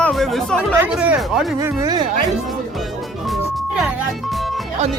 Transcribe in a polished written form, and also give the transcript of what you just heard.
왜 싸우려고 그래? 아니, 왜? 아니.